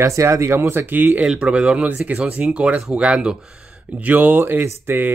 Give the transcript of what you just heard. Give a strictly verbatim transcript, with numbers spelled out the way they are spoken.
Ya sea, digamos, aquí el proveedor nos dice que son cinco horas jugando. Yo, este...